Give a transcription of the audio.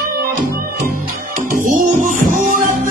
खूबसूरत।